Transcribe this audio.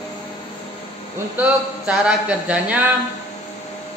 Untuk cara kerjanya,